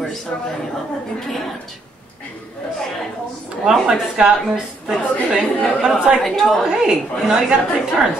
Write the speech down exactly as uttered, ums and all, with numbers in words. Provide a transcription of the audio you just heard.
Or something, you know, you can't. Well, like Scott moves Thanksgiving, but it's like, you know, hey, you know, you gotta take turns.